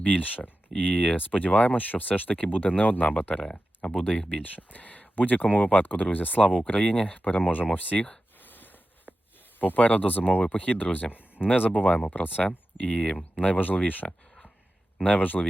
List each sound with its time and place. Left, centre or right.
0.0 s speech: left
3.5 s speech: left
4.4 s speech: left
8.4 s a sound: left
9.6 s speech: left